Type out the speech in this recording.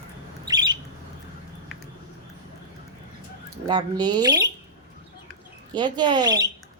Lovely, কি হয়েছে?